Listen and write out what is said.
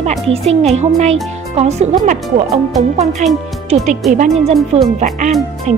Bạn thí sinh ngày hôm nay có sự góp mặt của ông Tống Quang Thanh, Chủ tịch Ủy ban Nhân dân phường Vạn An, thành.